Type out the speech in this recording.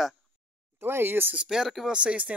Então é isso, espero que vocês tenham